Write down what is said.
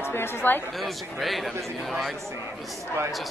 Experience was like? It was great. I mean, I was just